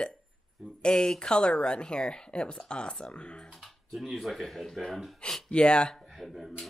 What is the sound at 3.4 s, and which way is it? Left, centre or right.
Speech, centre.